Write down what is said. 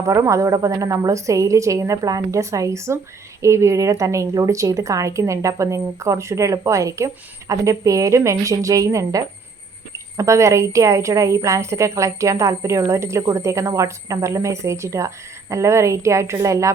അതോടൊപ്പം തന്നെ നമ്മൾ സെയിൽ ചെയ്യുന്ന പ്ലാന്റിന്റെ സൈസും ഈ വീഡിയോയിൽ തന്നെ ഇൻക്ലൂഡ് ചെയ്ത് കാണിക്കുന്നുണ്ട്. അപ്പോൾ നിങ്ങൾക്ക് കുറച്ചുകൂടി എളുപ്പമായിരിക്കും. അതിന്റെ പേര് മെൻഷൻ ചെയ്യുന്നുണ്ട്. അപ്പോൾ വെറൈറ്റി ആയിട്ടുള്ള ഈ പ്ലാന്റ്സൊക്കെ കളക്ട് ചെയ്യാൻ താല്പര്യമുള്ളവർ ഇതിൽ കൊടുത്തേക്കുന്ന വാട്സപ്പ് നമ്പറിൽ മെസ്സേജ് ഇടുക. നല്ല വെറൈറ്റി ആയിട്ടുള്ള എല്ലാ